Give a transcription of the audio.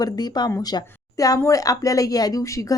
दीप अमावस्या, त्यामुळे आपल्याला या दिवशी.